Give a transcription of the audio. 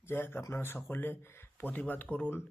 যাই হোক, আপনারা সকলে প্রতিবাদ করুন।